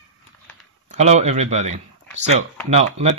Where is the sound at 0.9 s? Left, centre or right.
Centre.